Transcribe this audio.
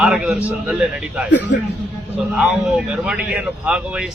ಮಾರ್ಗದರ್ಶನದಲ್ಲೇ ನಡೀತಾ ಇದೆ. ಸೊ ನಾವು ಮೆರವಣಿಗೆಯನ್ನು ಭಾಗವಹಿಸಿ.